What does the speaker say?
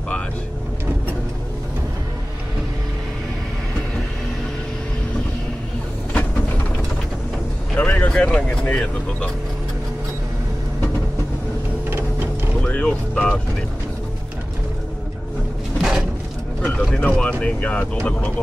Pääsi. Kävikö kerrankin niin, että tuli just täys, niin kyllä siinä vaan niin käy tuolta kun on.